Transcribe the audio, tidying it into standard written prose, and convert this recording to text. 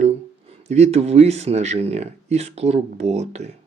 від виснаження і скорботи.